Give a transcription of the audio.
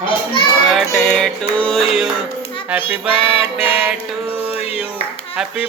Birthday to you, happy birthday to you, happy.